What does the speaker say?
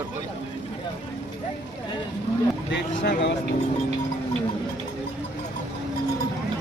द्यायचं सांगा.